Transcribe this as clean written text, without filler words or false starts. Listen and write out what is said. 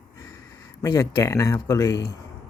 ไม่อยากแกะนะครับก็เลย